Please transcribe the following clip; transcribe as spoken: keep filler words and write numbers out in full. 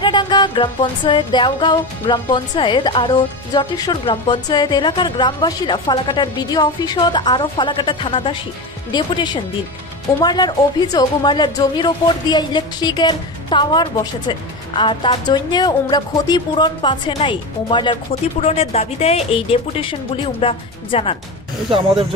ডাঙ্গা গ্রাম পঞ্চায়েত, দেওগাঁও গ্রাম পঞ্চায়েত আরও জটেশ্বর গ্রাম পঞ্চায়েত এলাকার গ্রামবাসীরা ফালাকাটার বিডিও অফিসত আরও ফালাকাটা থানাদাসী ডেপুটেশন দিন। উমারলার অভিযোগ, উমারলার জমির ওপর দিয়ে ইলেকট্রিকের টাওয়ার বসেছে আর তার জন্য উমরা ক্ষতিপূরণ পাচ্ছে নাই। উমারলার ক্ষতিপূরণের দাবিতে এই ডেপুটেশন বলে উমরা জানান। এই যে আমাদের।